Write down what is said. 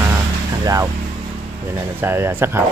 Hàng rào. Thì này là xài sắt hộp.